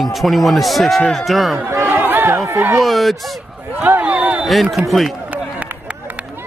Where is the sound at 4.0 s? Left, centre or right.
Centre.